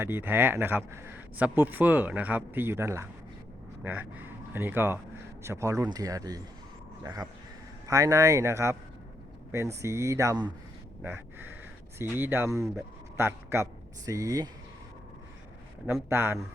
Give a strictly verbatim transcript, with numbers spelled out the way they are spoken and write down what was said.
ดี แท้นะครับซับวูเฟอร์นะครับที่อยู่ด้านหลัง นะอันนี้ก็เฉพาะรุ่น TRD นะครับ ภายในนะครับ เป็นสีดำนะ สีดำตัดกับสี น้ำตาล